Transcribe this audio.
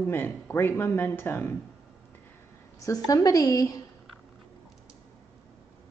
Movement, great momentum. So somebody